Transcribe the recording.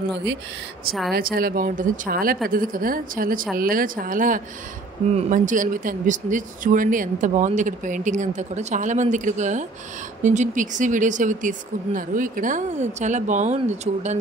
అది చాలా చాలా బాగుంటుంది. చాలా పెద్దది కదా, చాలా చల్లగా చాలా మంచిగా అనిపిస్తుంది. చూడండి ఎంత బాగుంది ఇక్కడ పెయింటింగ్ అంతా కూడా. చాలా మంది ఇక్కడ నుంచి పిక్స్ వీడియోస్ అవి తీసుకుంటున్నారు. ఇక్కడ చాలా బాగుంది చూడడానికి.